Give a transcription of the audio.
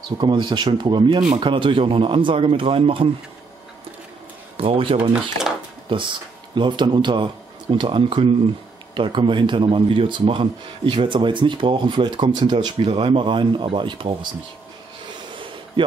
So kann man sich das schön programmieren. Man kann natürlich auch noch eine Ansage mit reinmachen. Brauche ich aber nicht. Das läuft dann unter Ankündigen. Da können wir hinterher nochmal ein Video zu machen. Ich werde es aber jetzt nicht brauchen. Vielleicht kommt es hinterher als Spielerei mal rein, aber ich brauche es nicht. Ja.